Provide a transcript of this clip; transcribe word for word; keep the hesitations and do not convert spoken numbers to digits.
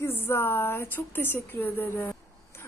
Güzel. Çok teşekkür ederim.